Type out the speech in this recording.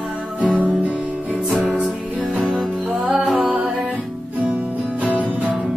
It tears me apart.